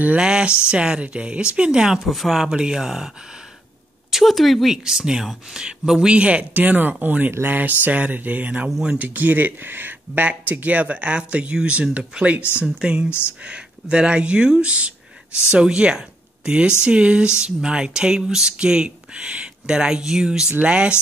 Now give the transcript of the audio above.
Last Saturday. It's been down for probably 2 or 3 weeks now, but we had dinner on it last Saturday, and I wanted to get it back together after using the plates and things that I use. So yeah, this is my tablescape that I used last